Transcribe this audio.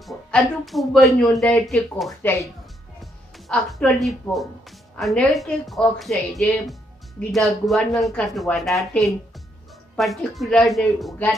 Ano po ba yung nitric oxide? Actually po, ang nitric oxide eh, ginagawa ng katawan natin, particular na yung ugat.